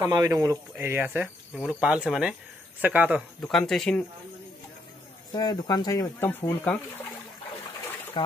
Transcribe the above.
Kama bidung ngoluk area sé, ngoluk pal sé mane. Sé kato dukan sé sin, sé dukan sé ekdom full kang.